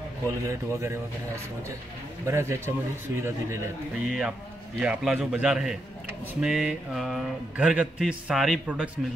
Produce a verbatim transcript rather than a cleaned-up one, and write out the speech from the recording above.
Colgate वगैरे वगैरे असं म्हणजे बऱ्याच याच्यामध्ये सुविधा दिलेल्या आहेत. ये आप ये आपला जो बाजार है, उसमें घरगथ्थी सारी प्रोडक्ट्स मिल.